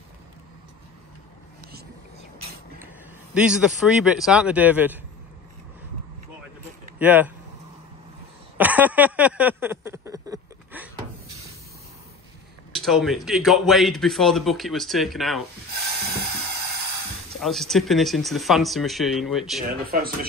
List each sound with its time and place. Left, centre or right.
3.3 s a man's voice: centre
7.0 s a man's voice: centre
8.5 s a sound: centre
12.7 s a man's voice: centre
17.4 s a man's voice: centre
19.6 s speech: right